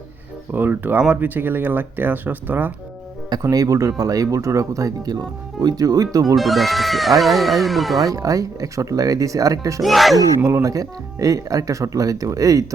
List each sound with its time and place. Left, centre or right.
0.5 s speech: right
3.4 s speech: right
5.5 s speech: right
6.3 s speech: centre
8.0 s speech: right
9.8 s speech: centre
10.6 s speech: right